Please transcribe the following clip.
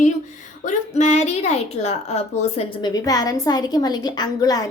ഒരു മാരീഡ് ആയിട്ടുള്ള persons, may be parents ആയിരിക്കും, അല്ലെങ്കിൽ അങ്കിൾ.